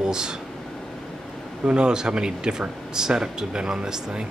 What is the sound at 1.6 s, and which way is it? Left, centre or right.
Speech, right.